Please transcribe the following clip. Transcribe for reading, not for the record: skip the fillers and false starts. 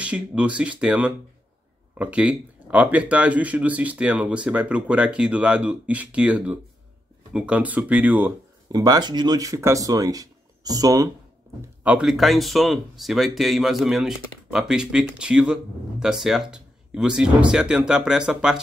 Do sistema, ok? Ao apertar ajuste do sistema, você vai procurar aqui do lado esquerdo, no canto superior, embaixo de notificações, som. Ao clicar em som, você vai ter aí mais ou menos uma perspectiva, tá certo? E vocês vão se atentar para essa parte.